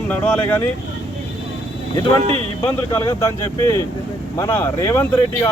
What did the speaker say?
నడవాలి కానీ ఎటువంటి ఇబ్బందులు కలగద్దని చెప్పి మన రేవంత్ రెడ్డి గారు.